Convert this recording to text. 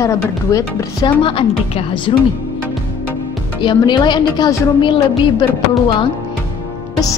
Berduet bersama Andika Hazrumi. Ia menilai Andika Hazrumi lebih berpeluang.